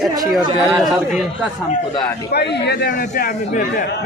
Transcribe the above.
अच्छी और प्यारी नस्ल की। कसम खुदा दी।